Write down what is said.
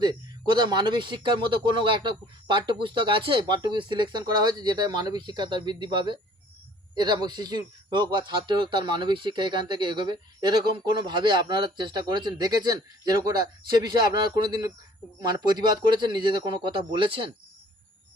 কোথাও মানবিক শিক্ষার মতো কোনো একটা পাঠ্যপুস্তক আছে, পাঠ্যপুস্তক সিলেকশন করা হয়েছে যেটা মানবিক শিক্ষা তার বৃদ্ধি পাবে, এটা শিশুর হোক বা ছাত্র হোক তার মানবিক শিক্ষা এখান থেকে এগোবে, এরকম কোনোভাবে আপনারা চেষ্টা করেছেন, দেখেছেন যেরকম সে বিষয়ে আপনারা কোনো দিন মানে প্রতিবাদ করেছেন, নিজেদের কোনো কথা বলেছেন?